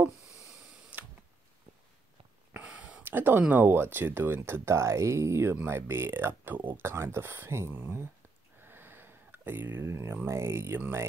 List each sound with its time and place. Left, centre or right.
2.5 s speech: centre